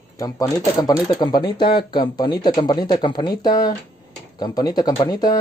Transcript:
Campanita, campanita, campanita, campanita, campanita, campanita, campanita, campanita.